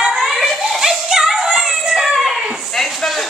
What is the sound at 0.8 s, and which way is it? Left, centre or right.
Music, centre.